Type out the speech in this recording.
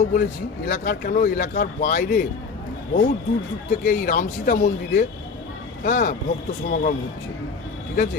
বলেছি এলাকার কেন, এলাকার বাইরে বহু দূর দূর থেকে এই রামসীতা মন্দিরে হ্যাঁ ভক্ত সমাগম হচ্ছে, ঠিক আছে।